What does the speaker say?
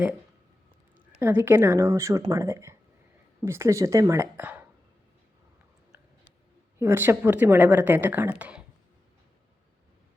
ಅದಕ್ಕೆ ನಾನು ಶೂಟ್ ಮಾಡಿದೆ. ಬಿಸಿಲು ಜೊತೆ ಮಳೆ. ಈ ವರ್ಷ ಪೂರ್ತಿ ಮಳೆ ಬರುತ್ತೆ ಅಂತ ಕಾಣುತ್ತೆ.